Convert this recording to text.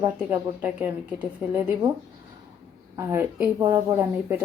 বাড়তি কাপড়টাকে আমি কেটে ফেলে দিব। আর এই বরাবর আমি পেটের